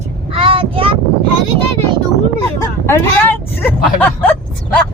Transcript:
Harry. Avinash.